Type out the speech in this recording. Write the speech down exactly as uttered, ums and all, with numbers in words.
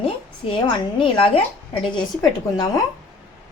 Same అన్నీ ఇలాగే ready చేసి పెట్టుకుందాము.